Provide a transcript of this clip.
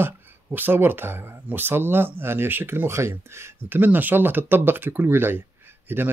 وصورتها مصلى يعني شكل مخيم. نتمنى إن شاء الله تطبق في كل ولاية. إذا ما.